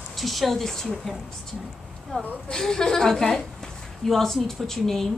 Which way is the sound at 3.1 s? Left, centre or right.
Centre.